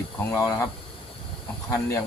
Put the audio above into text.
ของเรานะครับ บางท่านเรียก